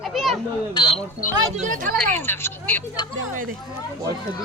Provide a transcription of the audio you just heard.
পয়সা।